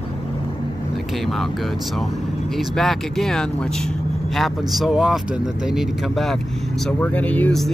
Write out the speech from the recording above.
That came out good. So he's back again, which happens so often that they need to come back. So we're going to use